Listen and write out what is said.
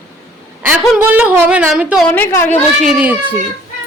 এখন বললে হবে না, আমি তো অনেক আগে বসিয়ে দিয়েছি।